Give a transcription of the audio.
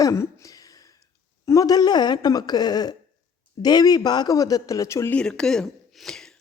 முதல்ல நமக்கு தேவி பாகவதத்தில் சொல்லியிருக்கு.